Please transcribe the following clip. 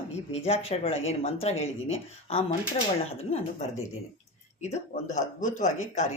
ಈ ಬೀಜಾಕ್ಷರಗಳ ಏನು ಮಂತ್ರ ಹೇಳಿದ್ದೀನಿ, ಆ ಮಂತ್ರಗಳನ್ನ ಅದನ್ನು ನಾನು ಬರೆದಿದ್ದೀನಿ. ಇದು ಒಂದು ಅದ್ಭುತವಾಗಿ ಕಾರ್ಯ.